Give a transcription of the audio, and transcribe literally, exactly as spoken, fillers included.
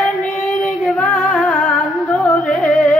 Nirgvando.